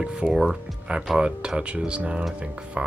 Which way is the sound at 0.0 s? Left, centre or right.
Centre.